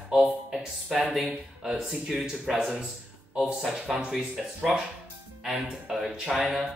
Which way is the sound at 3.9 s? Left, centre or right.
Centre.